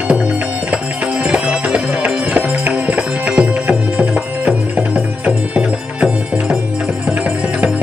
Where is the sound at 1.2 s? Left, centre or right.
Centre.